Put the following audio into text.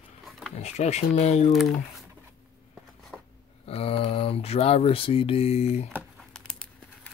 Instruction manual, driver CD.